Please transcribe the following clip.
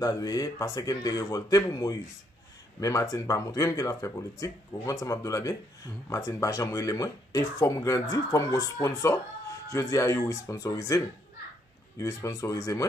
Ta dwe ye, paske m te revòlte pou Moïse. Men Martine pa montre m ke l ap fè politik. Ou konprann sa m ap di w la byen? Martine pa janm rele mwen. E fò m grandi, fò m gon sponsò. Jodi a Youri sponsorize m. Youri sponsorize mwen.